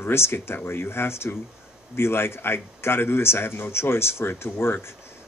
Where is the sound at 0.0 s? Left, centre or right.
Left.